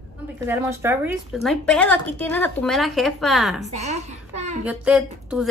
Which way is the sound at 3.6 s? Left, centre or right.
Centre.